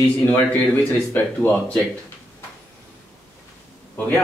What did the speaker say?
Is inverted with respect to object. हो गया।